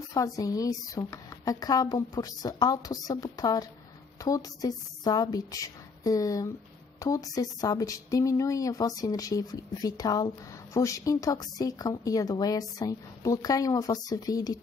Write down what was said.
Fazem isso, acabam por se auto-sabotar. Todos esses hábitos diminuem a vossa energia vital, vos intoxicam e adoecem, bloqueiam a vossa vida e